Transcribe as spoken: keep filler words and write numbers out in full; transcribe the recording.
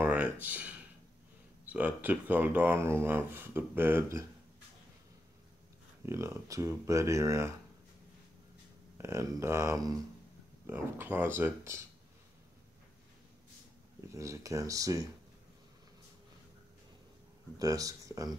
All right, so a typical dorm room have the bed, you know, two bed area, and um, have closet, as you can see, desk and